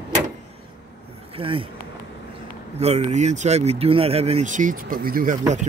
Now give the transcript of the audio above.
Okay. Go to the inside. We do not have any seats, but we do have left.